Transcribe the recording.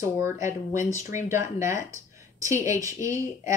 Sword@windstream.net. TheSword@windstream.net.